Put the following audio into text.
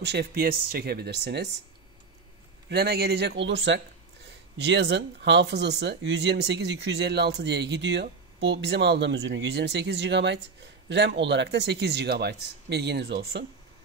FPS çekebilirsiniz. RAM'e gelecek olursak cihazın hafızası 128-256 diye gidiyor. Bu bizim aldığımız ürün 128 GB. RAM olarak da 8 GB. Bilginiz olsun.